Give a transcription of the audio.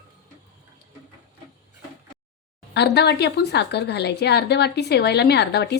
अर्धा वाटी आपण साखर घालायची. अर्ध्या वाटी सेवायला मी अर्धा वाटी.